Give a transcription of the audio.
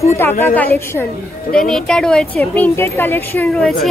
টাকা কালেকশন। দেন এটা রয়েছে প্রিন্টেড কালেকশন রয়েছে।